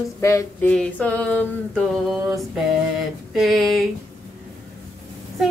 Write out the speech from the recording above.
Birthday, Somto's birthday.